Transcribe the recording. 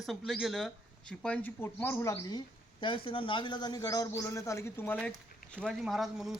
संपलं गेलं, शिपायांची पोटमार होऊ लागली. त्यावेळेस त्यांना नाविलाजाने गडावर बोलवण्यात आलं की तुम्हाला एक शिवाजी महाराज म्हणून.